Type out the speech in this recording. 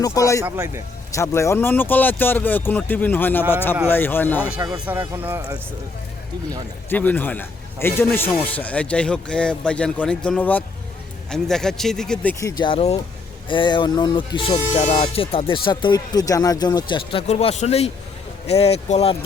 কলাই সাপ্লাই দেয়। ছাবলাই, অন্য অন্য কলায় তো আর কোনো টিফিন হয় না বা ছাবলাই হয় না। সাগর ছাড়া কোনো টিফিন হয় না। টিফিন হয় না, এই জন্যই সমস্যা। যাই হোক, ভাইজানকে অনেক ধন্যবাদ। আমি দেখাচ্ছি এদিকে দেখি যে আরও অন্য অন্য কৃষক যারা আছে তাদের সাথেও একটু জানার জন্য চেষ্টা করবো। আসলেই কলার।